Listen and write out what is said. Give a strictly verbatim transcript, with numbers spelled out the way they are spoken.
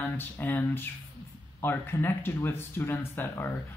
And are connected with students that are